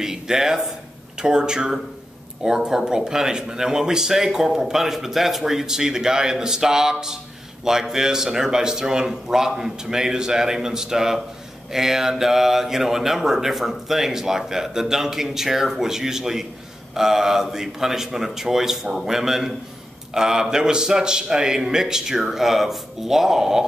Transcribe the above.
Be death, torture, or corporal punishment. And when we say corporal punishment, that's where you'd see the guy in the stocks like this, and everybody's throwing rotten tomatoes at him and stuff. And, you know, a number of different things like that. The dunking chair was usually the punishment of choice for women. There was such a mixture of law.